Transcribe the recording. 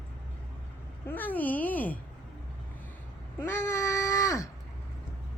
희망이. 희망아.